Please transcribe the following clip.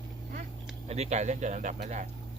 อันนี้ไก่เล่นจัดอันดับไม่ได้